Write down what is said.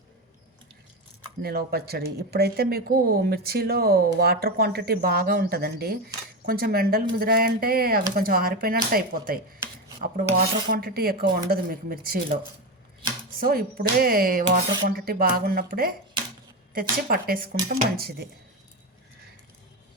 నిలవ పచ్చడి. ఇప్పుడైతే మీకు మిర్చిలో వాటర్ క్వాంటిటీ బాగా ఉంటుందండి. కొంచెం ఎండలు ముదిరాయంటే అవి కొంచెం ఆరిపోయినట్టు అయిపోతాయి. అప్పుడు వాటర్ క్వాంటిటీ ఎక్కువ ఉండదు మీకు మిర్చిలో. సో ఇప్పుడే వాటర్ క్వాంటిటీ బాగున్నప్పుడే తెచ్చి పట్టేసుకుంటాం మంచిది.